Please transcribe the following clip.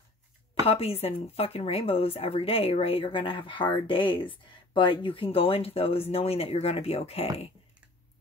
puppies and fucking rainbows every day, right? You're going to have hard days, but you can go into those knowing that you're going to be okay.